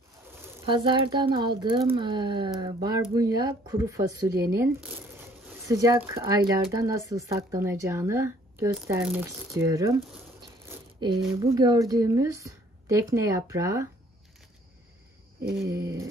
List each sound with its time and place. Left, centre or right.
0.4 s speech: centre
11.3 s speech: centre
15.5 s speech: centre